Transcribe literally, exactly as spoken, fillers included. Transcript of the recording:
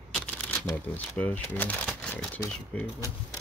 Nothing special. White tissue paper.